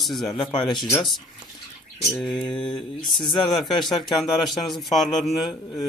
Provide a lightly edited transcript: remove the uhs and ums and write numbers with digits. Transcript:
Sizlerle paylaşacağız. Sizler de arkadaşlar kendi araçlarınızın farlarını